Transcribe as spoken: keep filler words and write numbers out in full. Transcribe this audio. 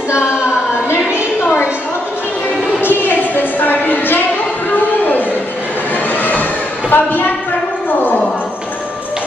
The narrators, all the Kinder two kids. Let's start with Diego Cruz, Fabian Paruco.